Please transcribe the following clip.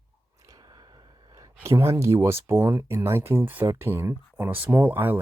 Kim Hwan-gi was born in 1913 on a small island.